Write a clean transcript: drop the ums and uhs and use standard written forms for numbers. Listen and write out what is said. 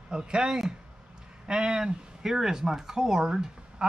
Okay, and here is my cord.